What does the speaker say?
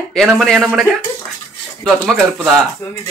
ಏನಮ್ಮನೆ ಏನಮ್ಮನಕ ಅಥವಾ கருப்புதா?